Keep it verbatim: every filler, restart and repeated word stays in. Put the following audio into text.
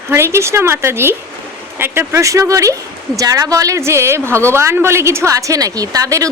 হরে কৃষ্ণ মাতাজি, একটা প্রশ্ন করি। যারা বলে যে ভগবান বলে কিছু আছে নাকি, তাদের।